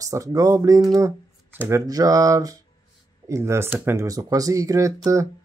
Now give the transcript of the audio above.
Star Goblin, Cyber Jar, il serpente questo qua Secret.